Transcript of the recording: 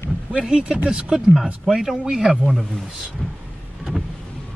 Where'd he get this good mask? Why don't we have one of these?